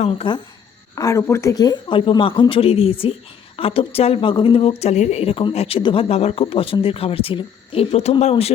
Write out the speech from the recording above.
লঙ্কা আর ওপর থেকে অল্প মাখন ছড়িয়ে দিয়েছি। আতপ চাল বা গোবিন্দভোগ চালের এরকম এক সেদ্ধ ভাত বাবার খুব পছন্দের খাবার ছিল। এই প্রথমবার।